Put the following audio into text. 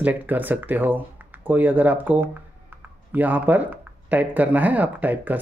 Select कर सकते हो। कोई अगर आपको यहाँ पर टाइप करना है आप टाइप कर।